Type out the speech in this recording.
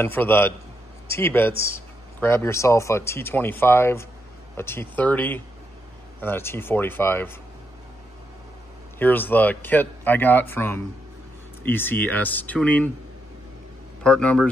And for the T-bits, grab yourself a T25, a T30, and then a T45. Here's the kit I got from ECSTuning. Part numbers.